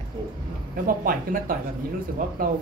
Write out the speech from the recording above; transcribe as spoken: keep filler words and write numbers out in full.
แล้วพอปล่อยขึ้นมาต่อยแบบนี้รู้สึกว่าเรา